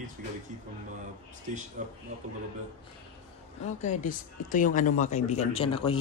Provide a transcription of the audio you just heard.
We got to keep them station up a little bit. Okay, ito yung ano, mga kaibigan. Diyan ako.